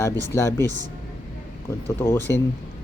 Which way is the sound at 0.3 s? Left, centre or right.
Centre.